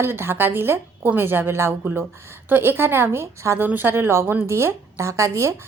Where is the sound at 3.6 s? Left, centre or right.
Right.